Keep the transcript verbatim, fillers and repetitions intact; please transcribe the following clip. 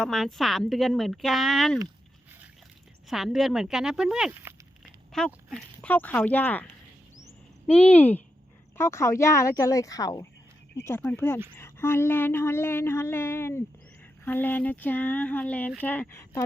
ประมาณสามเดือนเหมือนกัน สามเดือนเหมือนกันนะเพื่อนๆ เท่าเท่าเขาหญ้า นี่ เท่าเขาหญ้าแล้วจะเลยเขานี่จ้ะเพื่อนๆฮอลแลนด์ฮอลแลนด์ฮอลแลนด์ ฮอลแลนด์นะจ๊ะฮอลแลนด์จ้ะตอน